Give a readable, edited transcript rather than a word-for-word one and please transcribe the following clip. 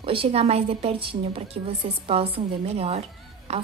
Vou chegar mais de pertinho para que vocês possam ver melhor a